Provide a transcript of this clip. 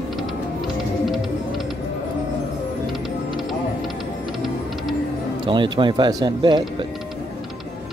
It's only a 25-cent bet, but.